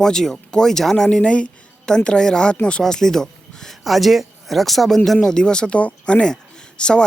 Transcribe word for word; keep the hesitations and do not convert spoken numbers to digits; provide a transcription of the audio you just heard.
પહોંચ્યો. કોઈ જાનહાની નહીં, તંત્રએ રાહતનો શ્વાસ લીધો. આજે રક્ષાબંધનનો દિવસ હતો અને સવારે.